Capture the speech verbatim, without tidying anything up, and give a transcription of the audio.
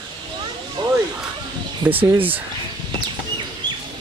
This is.